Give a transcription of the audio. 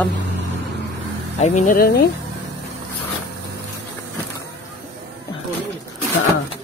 Air mineral ni. Ha.